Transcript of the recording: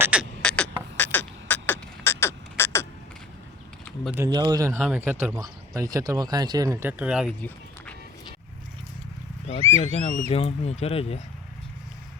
બધાને જવું છે ને સામે ખેતરમાં, પછી ખેતરમાં કાંઈ છે નહીં, ટ્રેક્ટર આવી ગયું. તો અત્યારે છે ને આપણે ભેહું ચરે છે.